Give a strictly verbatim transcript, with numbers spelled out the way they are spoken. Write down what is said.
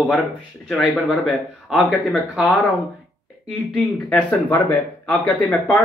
Verb, schreiben verb है। आप कहते हैं मैं खा रहा हूं, eating essen verb है। आप कहते हैं मैं पढ़।